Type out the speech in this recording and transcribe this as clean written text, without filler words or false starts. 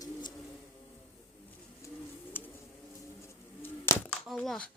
Allah.